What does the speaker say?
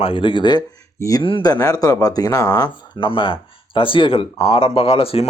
இருக்குது. இந்த நேரத்தில் பார்த்தீங்கன்னா நம்ம ரசிகர்கள் ஆரம்பகால சினிமா.